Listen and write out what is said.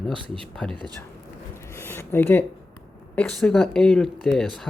28이 되죠. 그러니까 이게 x가 a일 때 4.